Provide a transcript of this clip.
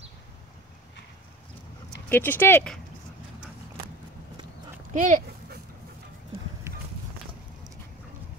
Get your stick. Get it.